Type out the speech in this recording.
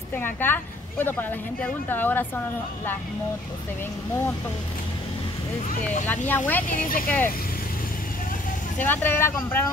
Estén acá, bueno, para la gente adulta ahora son las motos, se ven motos. La niña Wendy dice que se va a atrever a comprar.